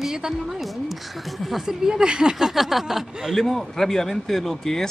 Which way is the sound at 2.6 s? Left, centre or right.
Centre.